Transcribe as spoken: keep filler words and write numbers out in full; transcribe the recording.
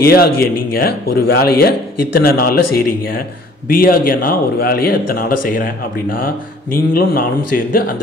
ஏ ஆகிய நீங்கள் ஒரு வேலையை இத்தனை நாளில் செய்கிறீங்க, பி ஆகிய நான் ஒரு வேலையை இத்தனை நாளில் செய்கிறேன் அப்படின்னா நீங்களும் நானும் சேர்ந்து அந்த